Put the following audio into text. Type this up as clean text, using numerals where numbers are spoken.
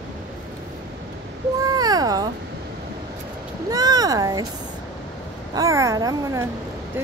Wow. Nice. All right, I'm gonna do